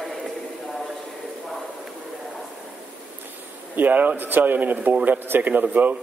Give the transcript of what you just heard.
Yeah, I don't have to tell you, I mean, the board would have to take another vote.